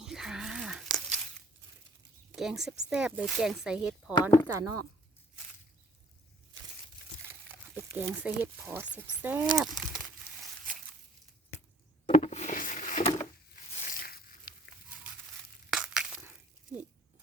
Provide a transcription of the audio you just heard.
นี่ค่ะ แกงแซ่บๆ เลย แกงใส่เห็ดเผาะเนาะจ้ะเนาะ ไปแกงใส่เห็ดเผาะแซ่บๆ นี่